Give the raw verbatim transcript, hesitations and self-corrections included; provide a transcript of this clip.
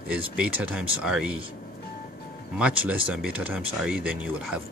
Is beta times R E much less than beta times R E, then you will have